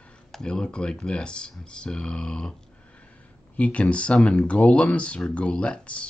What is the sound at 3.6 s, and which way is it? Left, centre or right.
Speech, left.